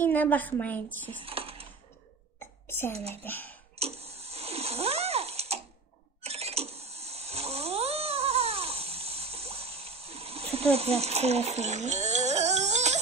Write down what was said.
Yine baxmayın siz. Sevmədi. Tutacaq.